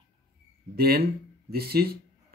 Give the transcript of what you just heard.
Then this is